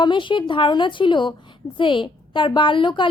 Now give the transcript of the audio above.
রমেশের ধারণা ছিল যে তার বাল্যকালে।